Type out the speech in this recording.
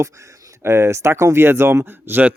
Z taką wiedzą, że